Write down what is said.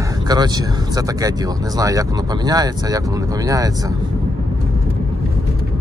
Коротше, це таке діло. Не знаю, як воно поміняється, як воно не поміняється.